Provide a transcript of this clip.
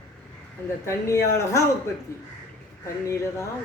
அந்த தண்ணியால் தான் உற்பத்தி, தண்ணியில் தான்.